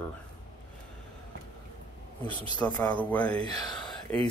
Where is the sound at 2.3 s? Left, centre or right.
Centre.